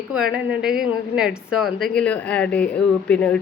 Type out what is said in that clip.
വേണമെന്നുണ്ടെങ്കിൽ നിങ്ങൾക്ക് നട്ട്സോ എന്തെങ്കിലും ആഡ് പിന്നെ.